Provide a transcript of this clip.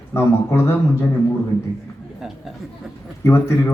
ನಾವು ಮಕ್ಕಳದ ಮುಂಜಾನೆ 3 ಗಂಟೆಗೆ. ಇವತ್ತಿನ.